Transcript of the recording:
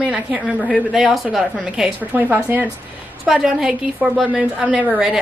I can't remember who, but they also got it from a case for 25 cents. It's by John Hagee, Four Blood Moons. I've never read it.